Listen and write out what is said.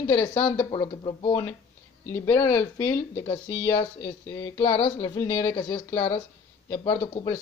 Interesante por lo que propone. Libera el alfil de casillas claras, el alfil negro de casillas claras, y aparte ocupa el